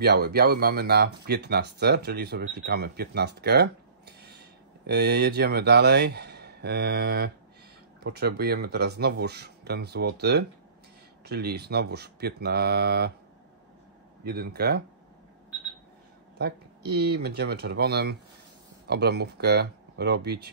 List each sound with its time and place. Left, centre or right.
0.0 s speech: right
4.8 s speech: right
14.2 s speech: right
16.3 s speech: right